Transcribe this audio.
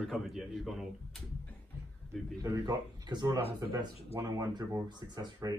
Recovered yet? You've gone all loopy. So we've got Cazorla has the best one-on-one dribble success rate.